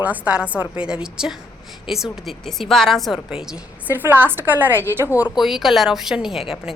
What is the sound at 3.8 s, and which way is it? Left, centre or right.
A woman's voice, right.